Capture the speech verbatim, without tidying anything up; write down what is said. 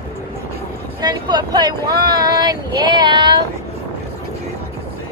ninety-four point one, yeah.